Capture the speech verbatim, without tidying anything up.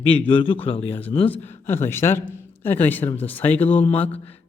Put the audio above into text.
Bir görgü kuralı yazınız. Arkadaşlar, arkadaşlarımıza saygılı olmak,